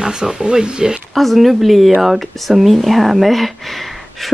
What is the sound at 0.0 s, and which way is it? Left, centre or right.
Speech, centre.